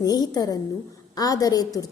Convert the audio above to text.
ಸ್ನೇಹಿತರನ್ನು, ಆದರೆ.